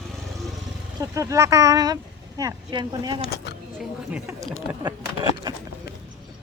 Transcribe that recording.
สุดๆราคานะครับ เนี่ยเซียนคนนี้ครับเซียนคนนี้